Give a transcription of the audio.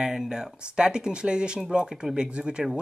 And static initialization block, it will be executed